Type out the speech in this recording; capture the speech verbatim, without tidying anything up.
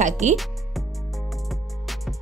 থাকি।